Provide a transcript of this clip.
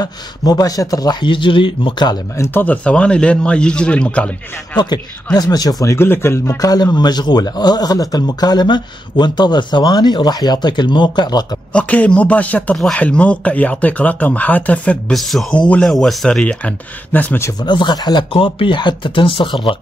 مباشرة راح يجري مكالمة. انتظر ثواني لين ما يجري المكالمة. okay، نفس ما تشوفون يقول لك المكالمة مشغولة، اغلق المكالمة وانتظر ثواني وراح يعطيك الموقع رقم. okay، مباشرة راح الموقع يعطيك رقم هاتفك بسهولة وسريعا. نفس ما تشوفون اضغط على copy حتى تنسخ الرقم.